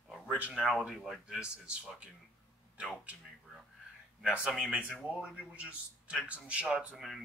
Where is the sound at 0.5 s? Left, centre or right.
Centre.